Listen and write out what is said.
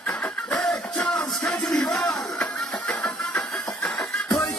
एक चांस केजरीवाल।